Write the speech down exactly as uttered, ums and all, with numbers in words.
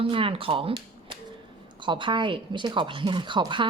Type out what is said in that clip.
งานของ ขอไพ่ไม่ใช่ขอพลังงานขอไพ่